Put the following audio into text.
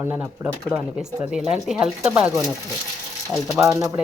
అప్పుడప్పుడు అనిపిస్తుంది. ఇలాంటి హెల్త్ బాగోనప్పుడు, హెల్త్ బాగున్నప్పుడు.